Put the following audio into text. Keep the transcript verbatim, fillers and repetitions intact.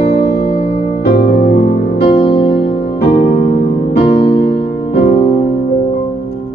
(no speech)